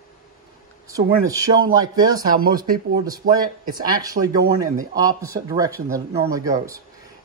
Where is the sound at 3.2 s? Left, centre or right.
Right.